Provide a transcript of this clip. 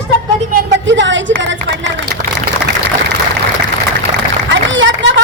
कधी मेणबत्ती जाळायची गरज पडणार नाही. आणि यज्ञ.